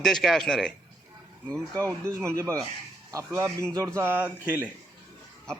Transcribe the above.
उद्देश काय असणार आहे? नेमका उद्देश म्हणजे बघा, आपला बिनजोडचा खेळ आहे.